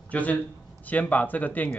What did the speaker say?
就是先把这个电源。